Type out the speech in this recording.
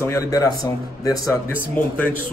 E a liberação desse montante.